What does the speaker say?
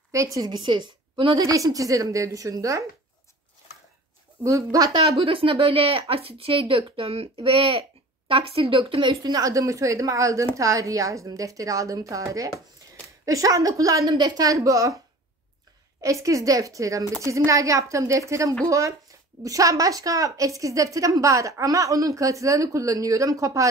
Ve çizgisiz. Buna da resim çizerim diye düşündüm. Hatta burasına böyle asit şey döktüm ve daksil döktüm ve üstüne adımı soyadımı aldığım tarihi yazdım. Defteri aldığım tarih. Ve şu anda kullandığım defter bu. Eskiz defterim. Çizimler yaptığım defterim bu. Şu an başka eskiz defterim var ama onun kağıtlarını kullanıyorum.